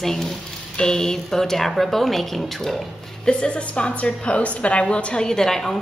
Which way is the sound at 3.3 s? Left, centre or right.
Left.